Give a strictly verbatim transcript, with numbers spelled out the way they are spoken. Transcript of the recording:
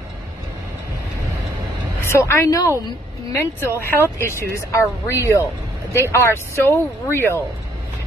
So I know mental health issues are real. They are so real.